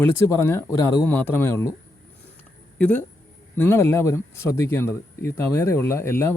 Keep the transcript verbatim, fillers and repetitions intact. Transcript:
വിളിച്ചു പറഞ്ഞ ഒരു അറിവ് മാത്രമേ ഉള്ളൂ. ഇത് നിങ്ങളെല്ലാവരും ശ്രദ്ധിക്കേണ്ടത്, ഈ ടവേരയുള്ള എല്ലാ.